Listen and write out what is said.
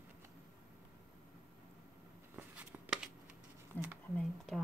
ทำไมจอ